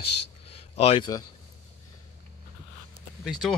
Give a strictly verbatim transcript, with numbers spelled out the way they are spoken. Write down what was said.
Either. These door